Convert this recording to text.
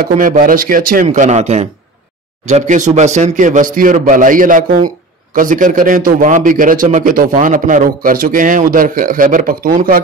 इलाकों में बारिश के अच्छे इम्कानात हैं, जबकि सूबा सिंध के वस्ती और बालाई इलाकों का जिक्र करें तो वहां भी गरज चमक के तूफान अपना रुख कर चुके हैं। उधर खैबर पख्तूनख्वा।